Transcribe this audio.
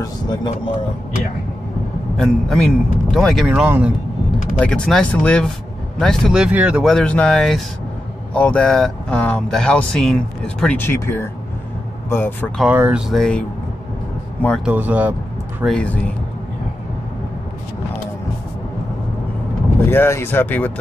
Like no tomorrow. Yeah. And I mean, don't like get me wrong. Like it's nice to live here. The weather's nice, all that. The housing is pretty cheap here, but for cars, they mark those up crazy. Yeah. But yeah, he's happy with